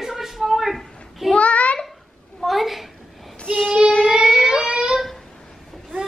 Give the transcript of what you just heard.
So much smaller. Okay. 1, 1, 2.